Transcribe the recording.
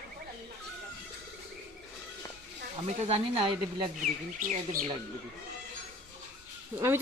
আমি তো জানি না এটা ব্ল্যাকবেরি, কিন্তু এটা ব্ল্যাকবেরি। আমি।